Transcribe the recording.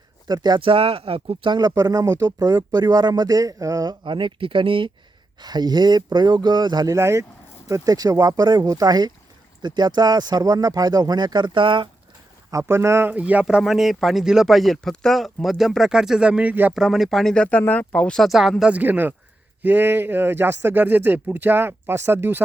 तर त्याचा खूप चांगला परिणाम होतो. प्रयोग परिवारामध्ये अनेक ठिकाणी हे प्रयोग झालेले आहेत, प्रत्यक्ष वापरही होत आहे. तर त्याचा सर्वांना फायदा होण्याकरता आपण याप्रमाणे पाणी दिलं पाहिजे. फक्त मध्यम प्रकारच्या जमिनीत याप्रमाणे पाणी देताना पावसाचा अंदाज घेणं हे जास्त गरजेचं आहे. पुढच्या 5-7 दिवसात.